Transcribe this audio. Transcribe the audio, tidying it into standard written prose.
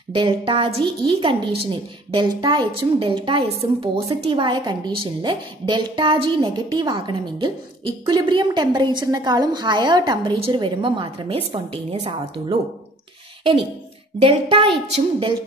Delta G ഈ കണ്ടീഷനിൽ delta എച്ചും delta എസും പോസിറ്റീവായ കണ്ടീഷനിൽ delta G negative ആകണമെങ്കിൽ ഇക്വിലിബ്രിയം ടെമ്പറേച്ചറിനെക്കാളും ഹയർ ടെമ്പറേച്ചർ വരുമ്പോൾ മാത്രമേ സ്പോണ്ടേനിയസ് ആവത്തുള്ളൂ. ഇനി ഡെൽറ്റ എച്ചും ഡെൽറ്റ